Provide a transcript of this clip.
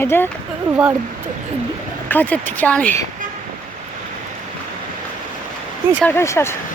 De vardı. Kat ettik yani. Neyse arkadaşlar.